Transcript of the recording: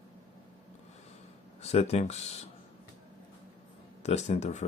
Settings, test interface.